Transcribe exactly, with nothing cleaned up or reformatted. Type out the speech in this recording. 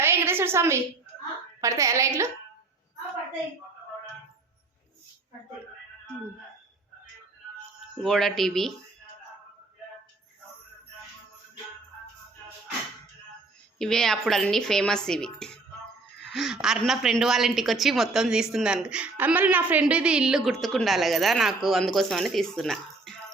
వెంకటేశ్వర స్వామి పడతాయా లైట్లు? గోడ టీవీ. ఇవే అప్పుడు అన్నీ ఫేమస్ ఇవి. అర్ణ ఫ్రెండ్ వాళ్ళ ఇంటికి వచ్చి మొత్తం తీస్తున్నాను. మళ్ళీ నా ఫ్రెండ్ ఇది ఇల్లు గుర్తుకుండాలి కదా నాకు, అందుకోసమని తీస్తున్నా.